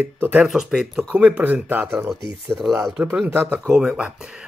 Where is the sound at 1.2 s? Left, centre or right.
Right.